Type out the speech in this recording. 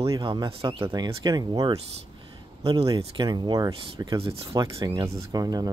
Believe how messed up that thing is. It's getting worse. Literally, it's getting worse because it's flexing as it's going down the